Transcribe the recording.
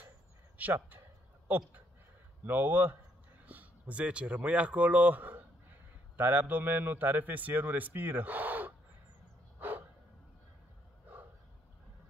7, 8, 9, 10. Rămâi acolo. Tare abdomenul, tare fesierul, respiră.